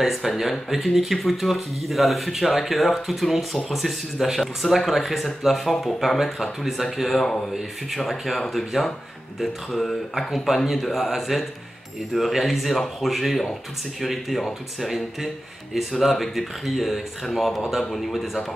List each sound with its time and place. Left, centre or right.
0.0 s speech: centre